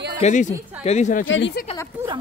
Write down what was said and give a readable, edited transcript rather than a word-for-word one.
¿Qué dice? ¿Qué dice la chica? Que dice que la pura.